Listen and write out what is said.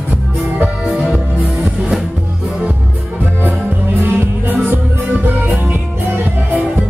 Cuando me miran sonriendo a mi teléfono.